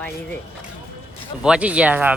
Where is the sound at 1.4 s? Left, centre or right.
Centre.